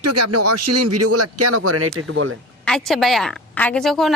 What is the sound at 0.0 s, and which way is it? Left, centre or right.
A man's voice, right.